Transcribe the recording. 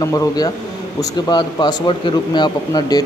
Number हो गया। उसके बाद पासवर्ड के रूप में आप अपना डेट।